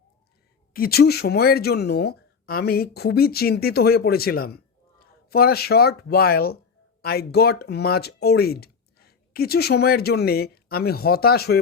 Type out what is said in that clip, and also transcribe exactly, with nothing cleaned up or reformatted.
কিছু সময়ের জন্য আমি খুবই চিন্তিত হয়ে পড়েছিলাম। For a short while I got much worried. কিছু সময়ের জন্যে আমি হতাশ হয়ে।